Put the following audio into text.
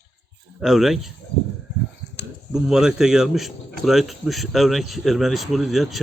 Evrenk. Bu mübarek de gelmiş, burayı tutmuş Evrenk Ermeni İsmaili diye.